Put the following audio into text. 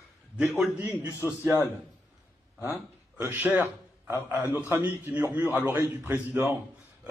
Des holdings du social, hein, chers à notre ami qui murmure à l'oreille du président.